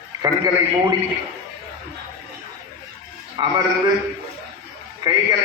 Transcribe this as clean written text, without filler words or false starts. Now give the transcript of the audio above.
கண்களை மூடி அமர்ந்து கைகளை.